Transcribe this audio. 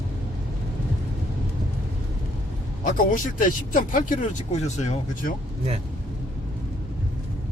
아까 오실 때 10.8km를 찍고 오셨어요. 그렇죠? 네.